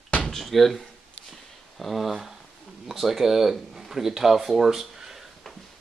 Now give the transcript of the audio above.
Which is good. Looks like a pretty good tile floors.